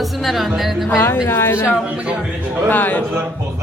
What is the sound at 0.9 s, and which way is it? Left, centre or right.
Speech, left.